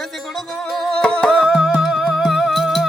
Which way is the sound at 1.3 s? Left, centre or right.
Centre.